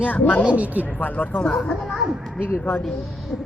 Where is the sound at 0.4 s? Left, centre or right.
Right.